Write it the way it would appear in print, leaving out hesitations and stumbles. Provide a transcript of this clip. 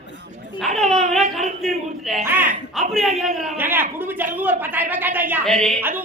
கடன் வாங்கினா கடன் திரும்பி கொடுத்துட்டேன். அப்படியா கேக்குறான்? ஏங்க, குடும்ப செலவு ஒரு 10,000 ரூபாய் கேட்டா ஐயா. சரி. அதுவும்.